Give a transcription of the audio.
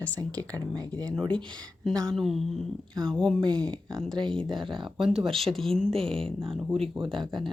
ಸಂಖ್ಯೆ ಕಡಿಮೆ ಆಗಿದೆ. ನೋಡಿ, ನಾನು ಒಮ್ಮೆ ಅಂದರೆ ಇದರ ಒಂದು ವರ್ಷದ ಹಿಂದೆ ನಾನು ಊರಿಗೆ ಹೋದಾಗ.